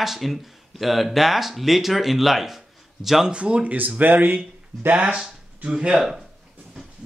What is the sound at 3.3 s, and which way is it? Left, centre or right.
Speech, right.